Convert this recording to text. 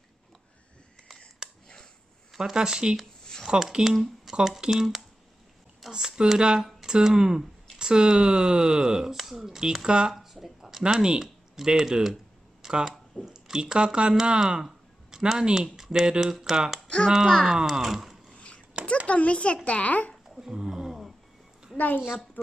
私、コキンコキン。スプラトゥーン2。イカ、何出るか。イカかな、何出るかな。ちょっと見せて。ラインナップ。